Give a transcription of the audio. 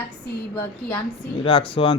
রাখছি বা কি আনছি? রাখছো।